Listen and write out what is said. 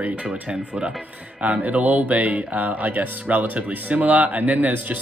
To a 10 footer. It'll all be, I guess, relatively similar. And then there's just